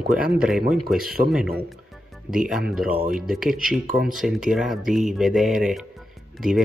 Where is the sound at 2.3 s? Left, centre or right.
Centre.